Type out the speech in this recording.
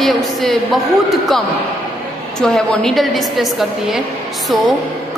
उससे बहुत कम जो है वो नीडल डिस्प्लेस करती है। सो।